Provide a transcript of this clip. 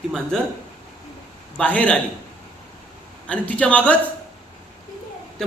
ती मांजर बाहेर आली आणि तिच्या मागच त्या.